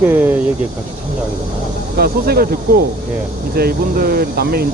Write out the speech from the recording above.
여기에 같이 참여하게 되나요? 그러니까 소식을 듣고 예. 이제 이분들 난민.